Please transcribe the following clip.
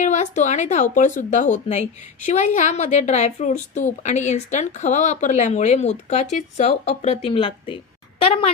वाचतो आणि धावपळ सुद्धा होत नाही. शिवाय ह्यामध्ये ड्रायफ्रुट्स, तूप आणि इन्स्टंट खवा वापरल्यामुळे मोदकाची चव अप्रतिम लागते. तर.